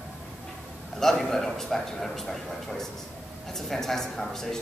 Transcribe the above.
I love you, but I don't respect you, and I don't respect your life choices. That's a fantastic conversation.